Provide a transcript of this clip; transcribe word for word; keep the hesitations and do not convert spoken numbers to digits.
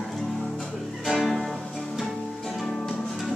(no speech)